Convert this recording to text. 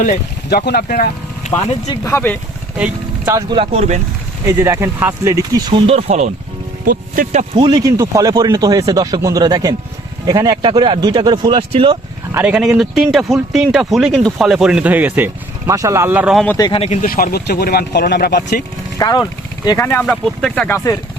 হলে যখন আপনারা বাণিজ্যিকভাবে এই চাষগুলা করবেন, এই যে দেখেন ফার্স্ট লেডি কি সুন্দর ফলন, প্রত্যেকটা ফুলই কিন্তু ফলে পরিণত হয়েছে। দর্শক বন্ধুরা দেখেন, এখানে একটা করে আর দুইটা করে ফুল আসছিল, আর এখানে কিন্তু তিনটা ফুলই কিন্তু ফলে পরিণত হয়ে গেছে। মাশাআল্লাহ, আল্লাহর রহমতে এখানে কিন্তু সর্বোচ্চ পরিমাণ ফলন আমরা পাচ্ছি। কারণ এখানে আমরা প্রত্যেকটা গাছের